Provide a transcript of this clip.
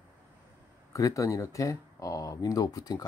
그랬더니 이렇게 윈도우 부팅까지.